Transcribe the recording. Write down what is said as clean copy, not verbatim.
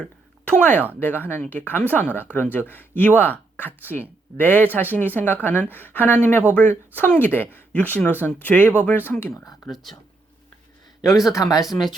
통하여 내가 하나님께 감사하노라. 그런즉 이와 같이 내 자신이 생각하는 하나님의 법을 섬기되 육신으로선 죄의 법을 섬기노라. 그렇죠. 여기서 다 말씀해.